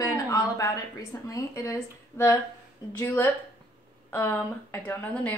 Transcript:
Been all about it recently. It is the Julep. I don't know the name.